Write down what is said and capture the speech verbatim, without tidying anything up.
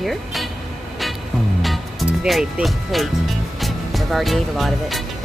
Here. Very big plate. I've already ate a lot of it.